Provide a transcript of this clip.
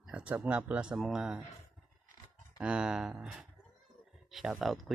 What's up nga pala sa mga shout out ko.